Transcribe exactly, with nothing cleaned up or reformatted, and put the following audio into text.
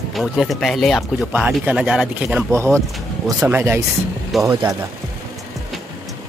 पहुंचने से पहले आपको जो पहाड़ी का नज़ारा दिखेगा ना, बहुत औसम है गाइस, बहुत ज़्यादा।